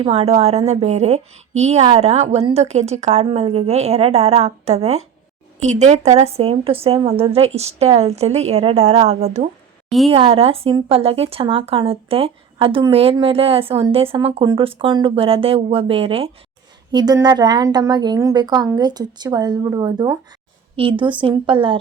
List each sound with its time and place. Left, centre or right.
0.0 s a woman's voice: right